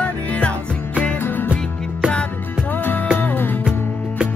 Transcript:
Put it all together, we could drive it home.